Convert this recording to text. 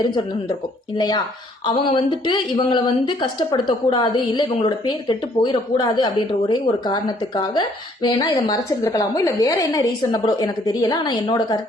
தெரிஞ்சிருந்திருக்கும் இல்லையா? அவங்க வந்துட்டு இவங்களை வந்து கஷ்டப்படுத்தக்கூடாது, இல்லை இவங்களோட பேர் கெட்டு போயிடக்கூடாது அப்படின்ற ஒரே ஒரு காரணத்துக்காக வேணா இதை மறைச்சிருந்திருக்கலாமோ, இல்லை வேற என்ன ரீசனபிளோ எனக்கு தெரியல. ஆனா என்னோட கருத்து.